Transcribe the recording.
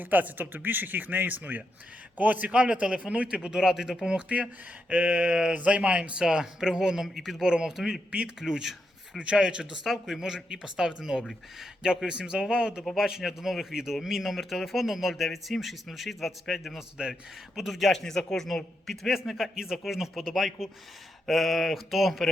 Комплектації, тобто більших їх не існує. Кого цікавлять, телефонуйте, буду радий допомогти. Займаємося пригоном і підбором автомобілів під ключ, включаючи доставку, і можемо і поставити на облік. Дякую всім за увагу. До побачення, до нових відео. Мій номер телефону 097 606 25 99. Буду вдячний за кожного підписника і за кожну вподобайку, хто переглядає.